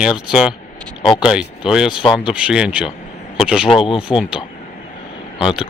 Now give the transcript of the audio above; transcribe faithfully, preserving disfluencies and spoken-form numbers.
R C. Okej, to jest fan do przyjęcia. Chociaż wolałbym funta. Ale te